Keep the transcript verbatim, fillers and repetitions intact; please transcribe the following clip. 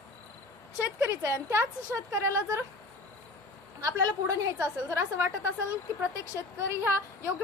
शेतकरीच आहे. आणि त्याच शेतकऱ्याला जर आपल्याला पुढे न्यायचं असेल, जर असं वाटत असेल की प्रत्येक शेतकरी ह्या योग्य.